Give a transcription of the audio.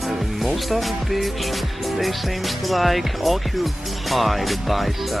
Most of the beach, they seems like occupied by some.